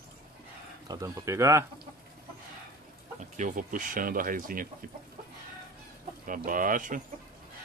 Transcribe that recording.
Tá dando pra pegar? Aqui eu vou puxando a raizinha aqui pra baixo.